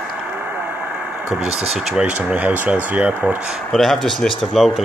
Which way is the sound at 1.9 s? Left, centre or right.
Centre.